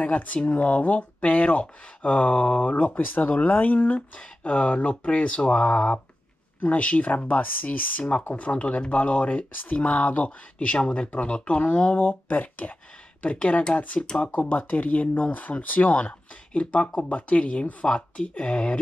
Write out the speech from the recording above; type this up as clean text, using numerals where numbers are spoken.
Ragazzi, nuovo, però l'ho acquistato online, l'ho preso a una cifra bassissima a confronto del valore stimato, diciamo, del prodotto nuovo. Perché? Perché ragazzi il pacco batterie non funziona. Il pacco batterie infatti